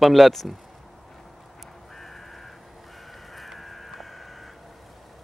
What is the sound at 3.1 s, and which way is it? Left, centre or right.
Vehicle, centre.